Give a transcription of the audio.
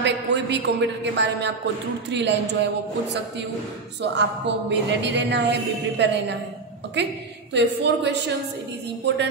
पे कोई भी कंप्यूटर के बारे में आपको 2-3 लाइन जो है वो पूछ सकती हूँ। सो आपको भी रेडी रहना है, भी प्रिपेयर रहना है। ओके, तो ये 4 questions it is important.